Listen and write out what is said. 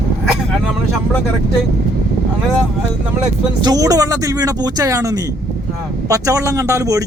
കാരണം നമ്മുടെ ശമ്പളം കറക്റ്റ് അങ്ങനെ നമ്മളെ എക്സ്പെൻസ്. ചൂടുവെള്ളത്തിൽ വീണ പൂച്ചയാണ് നീ. പച്ചവെള്ളം കണ്ടാൽ.